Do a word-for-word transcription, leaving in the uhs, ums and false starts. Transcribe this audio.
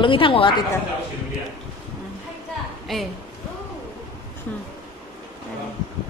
Wngwi thango atwi ta. Eh. Hmm.